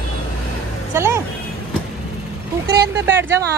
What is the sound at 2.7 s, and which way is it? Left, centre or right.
Speech, right.